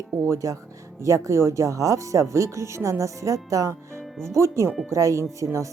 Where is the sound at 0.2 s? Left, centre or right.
Right.